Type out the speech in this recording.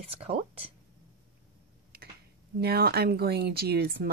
Coat. Now I'm going to use